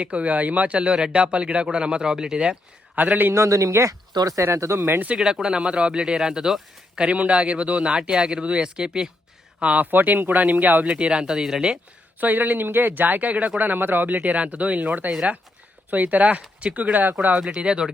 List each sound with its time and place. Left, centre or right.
0.0 s speech: right; by 2.4 s centre
3.0 s speech: right
3.3 s speech: right
5.1 s speech: centre
9.6 s speech: right
9.8 s speech: right
10.8 s speech: right
12.2 s speech: right
14.1 s speech: right
17.5 s speech: centre